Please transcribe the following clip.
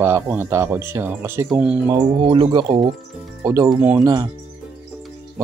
Pa ako, natakot siya. Kasi kung mahuhulog ako, ako daw muna.